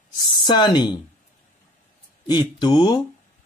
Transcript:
Sunny. Itu.